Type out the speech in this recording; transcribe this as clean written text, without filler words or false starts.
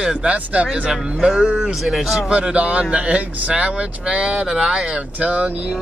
That stuff is amazing, and she put it on the egg sandwich, man, and I am telling you